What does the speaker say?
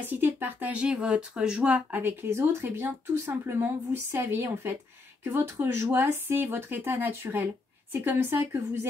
De partager votre joie avec les autres, et bien tout simplement, vous savez en fait que votre joie, c'est votre état naturel. C'est comme ça que vous